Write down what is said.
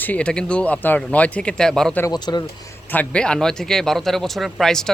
এটা কিন্তু আপনার 9 থেকে 12-13 বছরের থাকবে। আর 9 থেকে 12-13 বছরের প্রাইসটা।